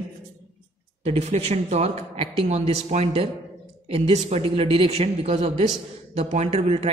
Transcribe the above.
The deflection torque acting on this pointer in this particular direction, because of this the pointer will try